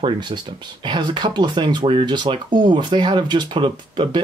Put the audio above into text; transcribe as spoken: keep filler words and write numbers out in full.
Operating systems. It has a couple of things where you're just like, ooh, if they had have just put a, a bit